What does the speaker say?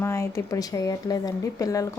అయితే ఇప్పుడు చేయట్లేదండి. పిల్లలు.